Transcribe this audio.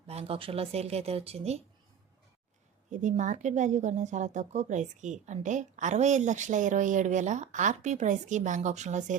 Bank ఆక్షన్లో సేల్కి అయితే వచ్చింది. ఇది మార్కెట్ వాల్యూ కన్నా చాలా తక్కువ ప్రైస్కి, అంటే 65,27,000 ఆర్పీ ప్రైస్కి బ్యాంక్ ఆక్షన్లో సేల్.